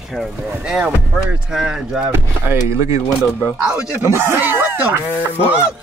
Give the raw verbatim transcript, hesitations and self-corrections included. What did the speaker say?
Camera, man. Damn, first time driving. Hey, look at his windows, bro. I was just gonna say, what the fuck?